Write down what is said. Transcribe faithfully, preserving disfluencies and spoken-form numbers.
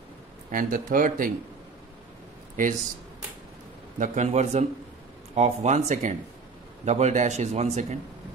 And the third thing is the conversion of one second, double dash is one second.